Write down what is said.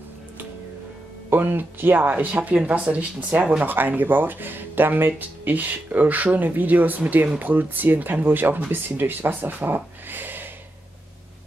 Und ja, ich habe hier einen wasserdichten Servo noch eingebaut, damit ich schöne Videos mit dem produzieren kann, wo ich auch ein bisschen durchs Wasser fahre.